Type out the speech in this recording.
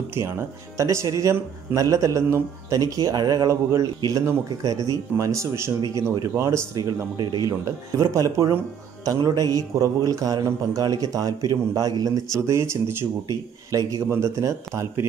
തൃപ്തിയാണ്. തൻ്റെ ശരീരം നല്ലതല്ലെന്നും തനിക്ക് അഴകളവുകൾ ഇല്ലെന്നുമൊക്കെ കരുതി മനസ്സ് വിഷമിപ്പിക്കുന്ന ഒരുപാട് സ്ത്രീകൾ നമ്മുടെ ഇടയിലുണ്ട്. ഇവർ പലപ്പോഴും തങ്ങളുടെ ഈ കുറവുകൾ കാരണം പങ്കാളിക്ക് താല്പര്യമുണ്ടാകില്ലെന്ന് ഹൃദയ ചിന്തിച്ചുകൂട്ടി ലൈംഗിക ബന്ധത്തിന് താല്പര്യം.